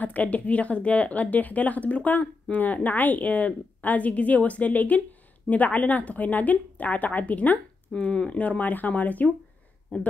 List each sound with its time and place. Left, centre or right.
0.0 s a woman's voice: left